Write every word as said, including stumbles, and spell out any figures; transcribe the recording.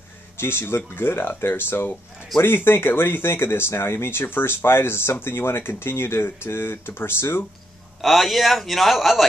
Geez, you looked good out there. So, what do you think? What do you think of this now? You mean it's your first fight? Is it something you want to continue to, to, to pursue? Uh, yeah, you know, I, I like.